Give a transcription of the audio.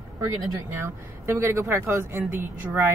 We're getting a drink now. Then we're gonna go put our clothes in the dryer.